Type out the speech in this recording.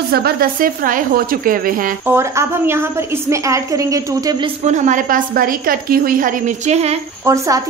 ज़बरदस्त से फ्राई हो चुके हुए हैं। और अब हम यहाँ पर इसमें ऐड करेंगे 2 टेबलस्पून हमारे पास बारीक कट की हुई हरी मिर्चें हैं और साथ ही।